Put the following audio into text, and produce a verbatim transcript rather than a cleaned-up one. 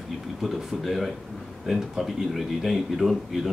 You, you put the food there, right? Then the puppy eat already. Then you, you don't you don't.